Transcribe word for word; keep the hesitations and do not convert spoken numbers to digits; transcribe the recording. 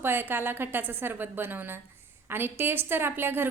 आहे काला खट्टाचं सरबत बनवणं आणि टेस्ट तर आपल्या घर.